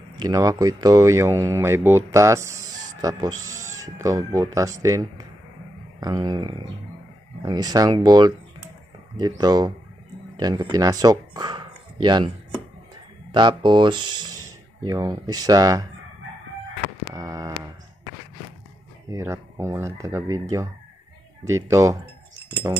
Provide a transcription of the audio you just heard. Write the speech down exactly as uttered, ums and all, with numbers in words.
Ginawa ko ito yung may butas, tapos ito may butas din. Ang, ang isang bolt dito, dyan ko pinasok. Yan. Tapos yung isa, ah, hirap kung walang taga-video. Dito, yung